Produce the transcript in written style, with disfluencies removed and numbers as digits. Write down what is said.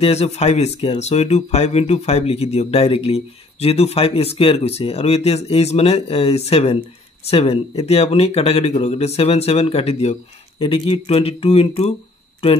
এতিয়া আছে 5 স্কুৱেৰ। চ' এইটো 5 ইণ্টু 5 লিখি দিয়ক ডাইৰেক্টলি, যিহেতু 5 স্কুৱেৰ কৈছে। আৰু এতিয়া এইচ মানে 7 7। এতিয়া আপুনি কাটাকাটি কৰক, এতিয়া 7 7 কাটি দিয়ক। এইটো কি 22 ইণ্টু।